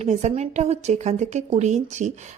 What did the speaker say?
মেজারমেন্টটা হচ্ছে এখান থেকে 20 ইঞ্চি।